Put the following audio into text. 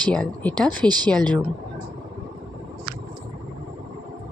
এটা facial room.